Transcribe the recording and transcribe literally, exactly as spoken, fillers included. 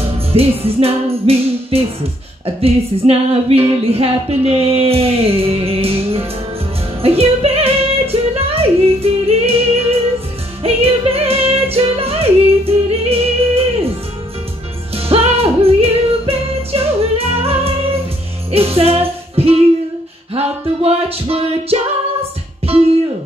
This is not real, this is, uh, this is not really happening. You bet your life it is. You bet your life it is. Oh, you bet your life it's a peel out the watchword, just peel.